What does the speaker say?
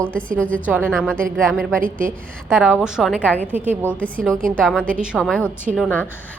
বলতেছিল যে চলেন আমাদের গ্রামের বাড়িতে। তারা অবশ্য অনেক আগে থেকেই বলতেছিল, কিন্তু আমাদেরই সময় হচ্ছিল না।